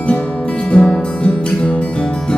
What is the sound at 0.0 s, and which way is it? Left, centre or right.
Music, left.